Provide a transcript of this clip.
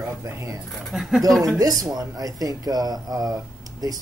Of the hand. Though in this one, I think they.